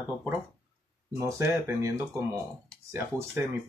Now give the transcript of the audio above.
Pro. No sé, dependiendo cómo se ajuste mi.